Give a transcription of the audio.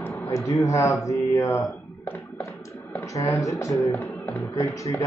I do have the transit to the Great Tree.